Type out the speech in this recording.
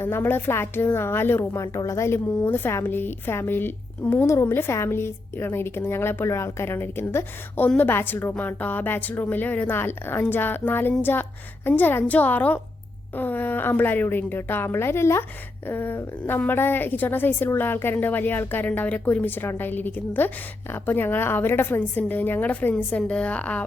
നമ്മൾ ഫ്ലാറ്റിൽ 4 റൂമാണ് കേട്ടോ ഉള്ളത്. അതിൽ 3 റൂമിൽ ഫാമിലി ആണ് ഇരിക്കുന്നത്, ഞങ്ങളെപ്പോലുള്ള ആൾക്കാരാണ് ഇരിക്കുന്നത്. ഒന്ന് ബാച്ചിലർ റൂമാണ് കേട്ടോ. ആ ബാച്ചിലർ റൂമിൽ ഒരു അഞ്ചോ ആറോ ആമ്പിള്ളേർ കൂടെ ഉണ്ട് കേട്ടോ. ആമ്പിള്ളേരല്ല, നമ്മുടെ കിച്ചണ സൈസിലുള്ള ആൾക്കാരുണ്ട്, വലിയ ആൾക്കാരുണ്ട്. അവരൊക്കെ ഒരുമിച്ചിട്ടാണ് അതിലിരിക്കുന്നത്. അപ്പോൾ ഞങ്ങൾ അവരുടെ ഫ്രണ്ട്സ് ഉണ്ട്, ഞങ്ങളുടെ ഫ്രണ്ട്സ് ഉണ്ട്.